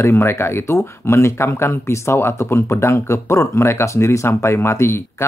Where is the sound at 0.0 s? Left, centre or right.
Left.